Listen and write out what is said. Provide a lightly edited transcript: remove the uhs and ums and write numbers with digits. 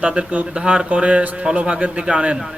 তাদেরকে উদ্ধার করে স্থলভাগের দিকে আনেন।